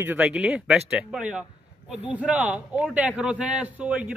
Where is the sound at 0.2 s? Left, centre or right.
Centre.